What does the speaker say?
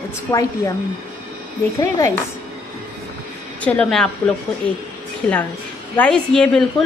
It's quite yummy. देख रहे हैं गाइस? चलो मैं आप लोग को एक खिला। गाइस ये बिल्कुल।